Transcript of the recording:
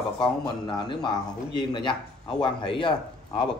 Bà con của mình nếu mà hữu duyên này nha, ở quan hỷ ở bà.